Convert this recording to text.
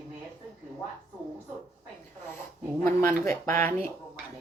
เมตร ซึ่งถือว่าสูงสุดเป็นประวัติ โอ้มันๆด้วยปลานี่ ตกลงมาใน